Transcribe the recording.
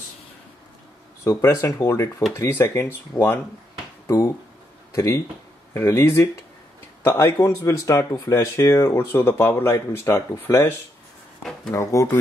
So press and hold it for 3 seconds. 1, 2, 3. Release it. The icons will start to flash here. Also the power light will start to flash. Now go to